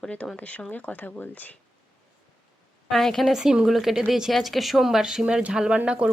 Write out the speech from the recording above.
করে তোমাদের সঙ্গে কথা বলছি। এখানে সিমগুলো কেটে দিয়েছি। আজকে সোমবার, সিমের ঝাল বান্না করব।